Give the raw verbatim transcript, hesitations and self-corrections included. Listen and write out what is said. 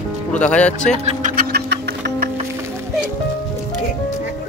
পুরো দেখা যাচ্ছে।